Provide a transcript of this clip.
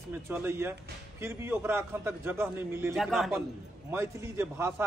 में चलैया, फिर भी ओकरा अखन तक जगह नहीं मिले। लेकिन अपन मैथिली जे भाषा।